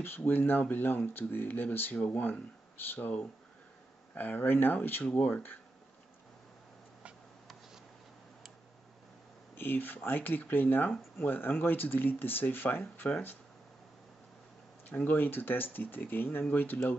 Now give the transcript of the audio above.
Will now belong to the level 01. So right now it should work. If I click play now, well, I'm going to delete the save file first. I'm going to test it again. I'm going to load